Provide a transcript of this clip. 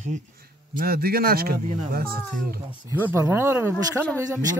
نه دیگه نشکن. بس تیاره. یار پروانه داره بشکن و بیزم.